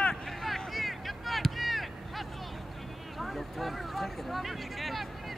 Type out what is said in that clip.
Get back here! Get back here! They'll tell him to take it.